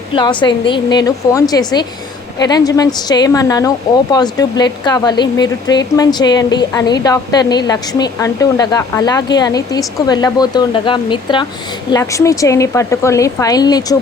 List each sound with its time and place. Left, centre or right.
0.1 s a woman's voice: centre